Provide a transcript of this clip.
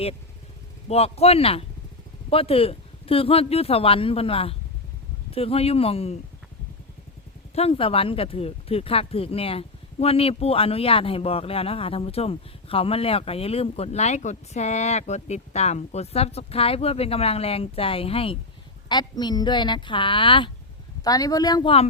บอกคนน่ะ บ่ถืก ถืกฮอดอยู่สวรรค์เพิ่นว่า ถืกฮอดอยู่หม่องเทิงสวรรค์ก็ถืก ถืกคักถืกแน่ งวดนี้ปู่อนุญาตให้บอกแล้วนะคะท่านผู้ชม เข้ามาแล้วก็อย่าลืมกดไลค์ กดแชร์ กดติดตาม กด Subscribe เพื่อเป็นกำลังแรงใจให้แอดมินด้วยนะคะ ตอนนี้พ่อเรื่องพร้อม